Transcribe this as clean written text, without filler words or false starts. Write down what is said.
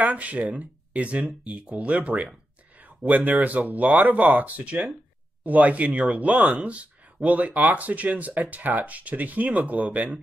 Reaction is in equilibrium. When there is a lot of oxygen, like in your lungs, well, the oxygen's attached to the hemoglobin.